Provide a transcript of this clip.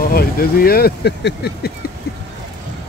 Oh, you dizzy yet?